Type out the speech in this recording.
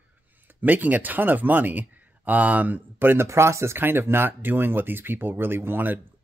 Making a ton of money, but in the process kind of not doing what these people really wanted.